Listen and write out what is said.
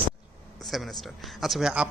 7 star. আচ্ছা ভাই।